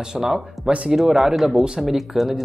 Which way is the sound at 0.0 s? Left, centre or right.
Right.